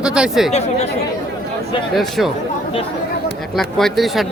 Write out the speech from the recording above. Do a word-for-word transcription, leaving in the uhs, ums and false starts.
কত চাইছে? দেড়শো, এক লাখ পঁয়ত্রিশ আর।